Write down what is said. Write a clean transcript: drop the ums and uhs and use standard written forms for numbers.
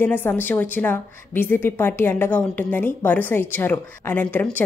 ఏదైనా సమస్య వచ్చినా బీజేపీ పార్టీ అండగా ఉంటుందని భరోసా ఇచ్చారు. అనంతరం.